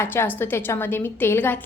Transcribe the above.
असतो त्याच्यामध्ये मी तेल घातलं.